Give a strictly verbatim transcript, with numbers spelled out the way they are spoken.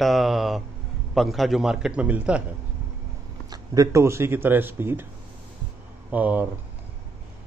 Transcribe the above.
पंखा जो मार्केट में मिलता है, डिट्टो उसी की तरह स्पीड और।